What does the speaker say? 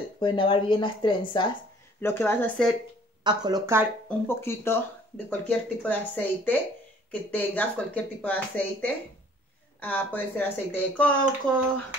Pueden lavar bien las trenzas. Lo que vas a hacer a colocar un poquito de cualquier tipo de aceite que tengas, cualquier tipo de aceite. Puede ser aceite de coco,